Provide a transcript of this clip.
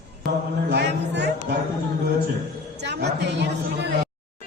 দায়িত্বে যিনি রয়েছে।